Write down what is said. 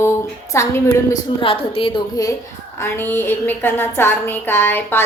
चांगली मिळून मिसळून राहत होते दोघे आणि एकमेकांना चारणे काय.